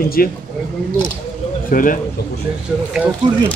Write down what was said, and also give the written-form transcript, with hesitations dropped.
İnci. Şöyle.